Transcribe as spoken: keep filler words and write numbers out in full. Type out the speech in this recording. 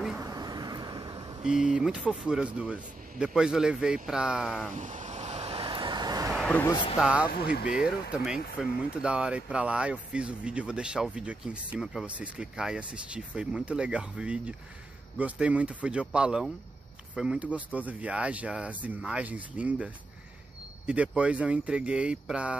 E muito fofura as duas. Depois eu levei pra pro Gustavo Ribeiro também, que foi muito da hora ir pra lá. Eu fiz o vídeo, vou deixar o vídeo aqui em cima pra vocês clicar e assistir. Foi muito legal o vídeo. Gostei muito, foi de Opalão. Foi muito gostosa a viagem, as imagens lindas. E depois eu entreguei pra